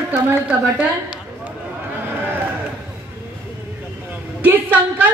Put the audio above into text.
कमल का बटन। किस संकल्प।